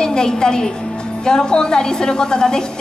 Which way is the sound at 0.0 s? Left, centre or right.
Centre.